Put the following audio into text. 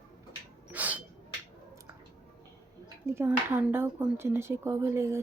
এদিকে আমার ঠান্ডাও কমছে না, সে কবে লেগেছে।